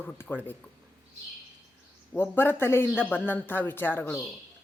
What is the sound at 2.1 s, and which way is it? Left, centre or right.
A woman's voice, left.